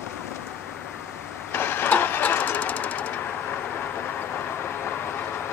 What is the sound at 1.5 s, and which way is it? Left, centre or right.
Vehicle, left.